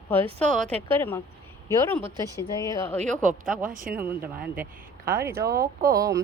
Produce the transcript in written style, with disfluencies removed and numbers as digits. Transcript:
벌써 댓글에 막 여름부터 시작해가 의욕 없다고 하시는 분들 많은데, 가을이 조금.